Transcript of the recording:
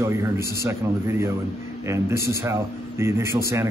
Show you here in just a second on the video, and this is how the initial Santa